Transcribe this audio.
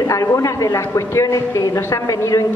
Algunas de las cuestiones que nos han venido.